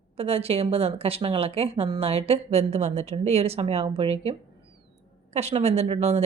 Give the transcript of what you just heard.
ഇപ്പോൾ ഇതാ ചേമ്പ് കഷ്ണങ്ങളൊക്കെ നന്നായിട്ട് വെന്ത് വന്നിട്ടുണ്ട്. ഈ ഒരു സമയമാകുമ്പോഴേക്കും കഷ്ണം വെന്തിട്ടുണ്ടോ എന്ന്.